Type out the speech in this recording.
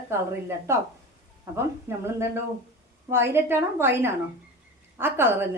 കളറില്ല കേട്ടോ. അപ്പം നമ്മൾ എന്തുണ്ടോ, വയലറ്റാണോ വൈനാണോ ആ കളർ തന്നെ.